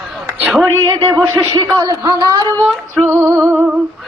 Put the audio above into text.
ছড়িয়ে দেব সে শিকল ভাঙার মন্ত্র।